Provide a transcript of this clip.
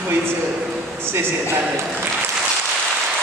后一次，谢谢大家。